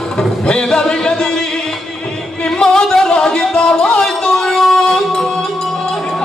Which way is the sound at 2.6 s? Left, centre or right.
Centre.